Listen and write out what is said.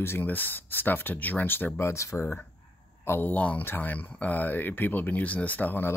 Using this stuff to drench their buds for a long time. People have been using this stuff on other